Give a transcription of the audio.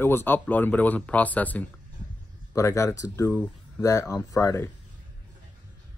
It was uploading, but it wasn't processing. But I got it to do that on Friday.